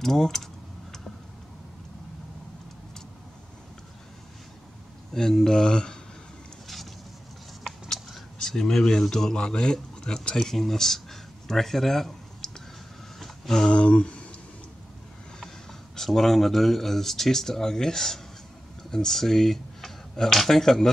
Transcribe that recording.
More. And see, maybe I'll do it like that without taking this bracket out. So what I'm going to do is test it, I guess, and see. I think it